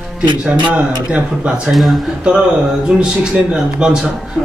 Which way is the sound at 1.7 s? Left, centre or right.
Centre.